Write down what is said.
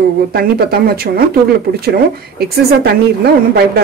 தண்ணி பத்தாமல் வச்சோம்னா தூரில் பிடிச்சிரும். எக்ஸஸாக தண்ணி இருந்தால் ஒன்றும் பயப்படாது.